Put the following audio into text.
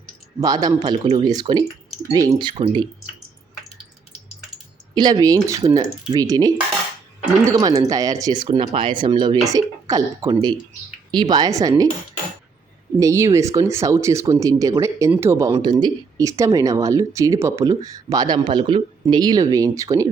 బాదం పలుకులు వేసుకొని వేయించుకోండి. ఇలా వేయించుకున్న వీటిని ముందుగా మనం తయారు చేసుకున్న పాయసంలో వేసి కలుపుకోండి. ఈ పాయసాన్ని నెయ్యి వేసుకొని సర్వ్ చేసుకొని తింటే కూడా ఎంతో బాగుంటుంది. ఇష్టమైన వాళ్ళు జీడిపప్పులు, బాదం పలుకులు నెయ్యిలో వేయించుకొని.